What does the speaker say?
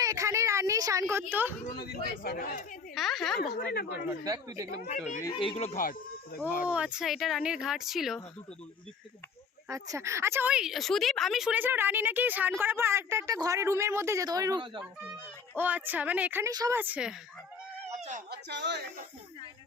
এখানে রানী স্নান করতো। হ্যাঁ হ্যাঁ। দেখ, তুই দেখলে বুঝতে পারবি, এইগুলো ঘাট। ও আচ্ছা, এটা রানীর ঘাট ছিল। দুটো দুদিক থেকে। আচ্ছা আচ্ছা, ওই সুদীপ, আমি শুনেছিলাম রানী নাকি স্নান করার পর আরেকটা একটা ঘরে রুমের মধ্যে যেত, ওই রুম। ও আচ্ছা, মানে এখানেই সব আছে।